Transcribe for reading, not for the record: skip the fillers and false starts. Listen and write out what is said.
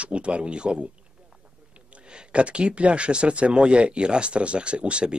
Utvaru njihovu. Kad kipljaše srce moje i rastrzah se u sebi.